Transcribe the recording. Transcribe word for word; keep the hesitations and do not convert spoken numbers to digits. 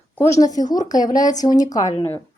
Кожна фігурка являється унікальною.